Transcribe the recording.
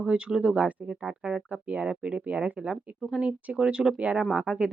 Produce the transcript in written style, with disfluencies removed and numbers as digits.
হয়েছিল তো গাছ থেকে টাটকা টাটকা পেয়ারা পেড়ে পেয়ারা খেলাম। একটুখানি ইচ্ছে করেছিল পেয়ারা মাখা খেতে।